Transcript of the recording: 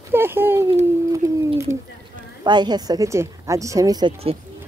헤헤이. Bye 했어, 그치? 아주 재밌었지?